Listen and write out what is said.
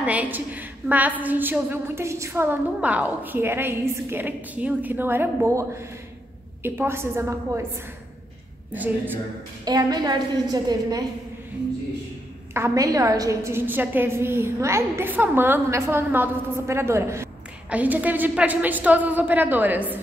Net, mas a gente ouviu muita gente falando mal, que era isso, que era aquilo, que não era boa. E posso dizer uma coisa? Gente, é a melhor que a gente já teve, né? Não existe. A melhor, gente. A gente já teve, não é defamando, não é falando mal das outras operadoras. A gente já teve de praticamente todas as operadoras.